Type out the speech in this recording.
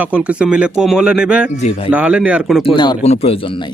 সকল কিছু মিলে কম হলে নেবে, জি ভাই। না হলে নেওয়ার কোনো প্রয়োজন নেওয়ার কোনো প্রয়োজন নাই।